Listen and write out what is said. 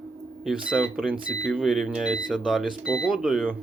І все, в принципі, вирівняється далі з погодою.